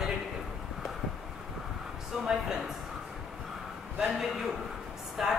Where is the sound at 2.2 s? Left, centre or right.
Centre.